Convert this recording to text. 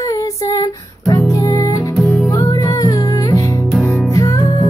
And wrecking motor.